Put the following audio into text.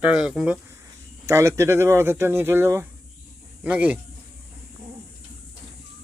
কুমড়ো, তাহলে কেটে দেবো, অর্ধেকটা নিয়ে চলে যাবো নাকি?